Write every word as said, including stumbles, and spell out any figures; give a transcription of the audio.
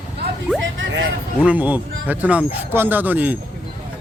오늘 뭐 베트남 축구한다더니.